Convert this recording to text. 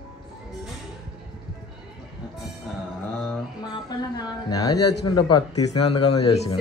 ഞാൻ വിചാരിച്ചിട്ടുണ്ടോ 10 ദിവസം വന്നിക്കാന്ന് വിചാരിച്ചിട്ടുണ്ട്.